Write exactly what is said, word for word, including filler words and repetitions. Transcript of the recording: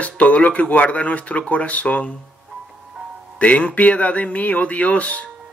Todo lo que guarda nuestro corazón. Ten piedad de mí, oh Dios.